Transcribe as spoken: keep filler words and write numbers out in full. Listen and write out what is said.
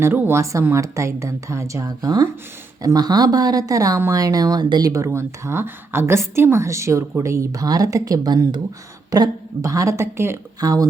ವಾಸ ಮಾಡ್ತಾ ಇದ್ದಂತಹ ಜಾಗ. ಮಹಾಭಾರತ ರಾಮಾಯಣದಲ್ಲಿ ಬರುವಂತಹ ಅಗಸ್ತ್ಯ ಮಹರ್ಷಿಯವರು ಕೂಡ ಈ ಭಾರತಕ್ಕೆ ಬಂದು ಪ್ರ ಭಾರತಕ್ಕೆ ಆ ಒಂದು.